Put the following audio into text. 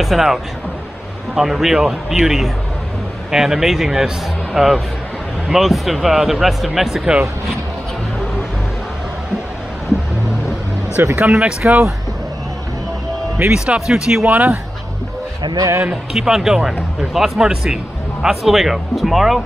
Missing out on the real beauty and amazingness of most of the rest of Mexico. So if you come to Mexico, maybe stop through Tijuana and then keep on going. There's lots more to see. Hasta luego. Tomorrow,